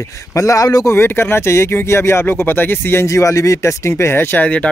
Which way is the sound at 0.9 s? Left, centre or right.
Left.